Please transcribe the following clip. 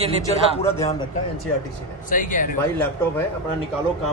Feature का पूरा ध्यान रखा है NCERTC ने। सही कह रहे हो। भाई लैपटॉप है अपना, निकालो, काम।